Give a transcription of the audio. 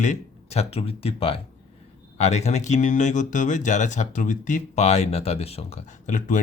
ছাত্রবৃত্তি পায়। আর এখানে কি নির্ণয় করতে হবে? যারা ছাত্রবৃত্তি পায় না তাদের সংখ্যা। তাহলে।